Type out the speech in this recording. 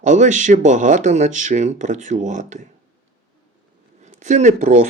Але ще багато над чим працювати. Це не просто.